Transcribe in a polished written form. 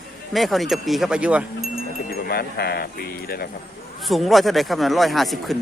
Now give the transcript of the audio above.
แม่เขานี่จะปีครับอายุอะ มันก็อยู่ประมาณ5 ปีได้แล้วครับ สูงร้อยเท่าไหร่ครับนั่น150ขึ้น